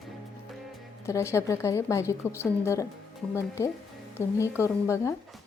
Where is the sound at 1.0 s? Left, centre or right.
Centre.